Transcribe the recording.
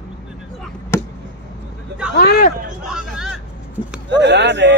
जाने।